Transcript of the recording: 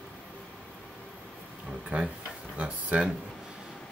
Okay, that's sent.